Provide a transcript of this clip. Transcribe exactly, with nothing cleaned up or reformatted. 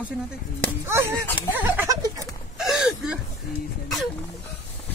Natin.